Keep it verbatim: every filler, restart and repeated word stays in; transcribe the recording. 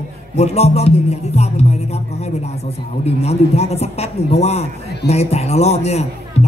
หมดรอบรอบหนึ่งอย่างที่ทราบกันไปนะครับก็ให้เวลาสาวๆดื่มน้ำดื่มท่ากันสักแป๊บหนึ่งเพราะว่าในแต่ละรอบเนี่ย